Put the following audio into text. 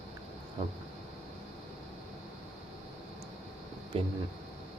ครับ เป็น